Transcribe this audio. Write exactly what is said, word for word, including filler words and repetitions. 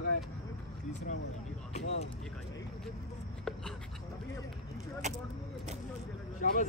तीसरा। शाबाश।